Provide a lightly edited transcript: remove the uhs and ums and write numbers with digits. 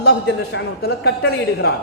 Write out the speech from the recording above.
அல்லாஹ் ஜல்ல ஷானஹு தஆலா கட்டளையிடுகிறான்.